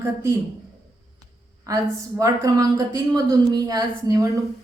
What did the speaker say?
3. आज वार्ड क्रमांक 3मधून मी आज निवडणूक.